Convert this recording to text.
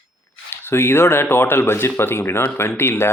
So இதோட total budget பார்த்திங்க அப்படின்னா 20 லேக்.